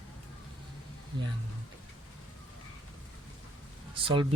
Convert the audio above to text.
Yan. Solve.